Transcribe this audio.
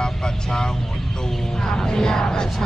Pajjā hontu. Abyāpajjhā